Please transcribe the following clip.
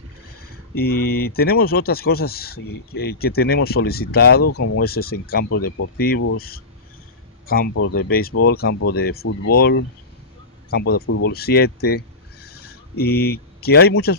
Y tenemos otras cosas que tenemos solicitado, como es en campos deportivos, campos de béisbol, campo de fútbol, campo de fútbol 7, y que hay muchas.